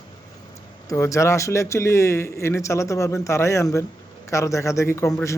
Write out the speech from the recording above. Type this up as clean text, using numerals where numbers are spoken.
তো যারা আসলে অ্যাকচুয়ালি এনে চালাতে পারবেন তারাই আনবেন, কারো দেখা দেখি কম্পিটিশন।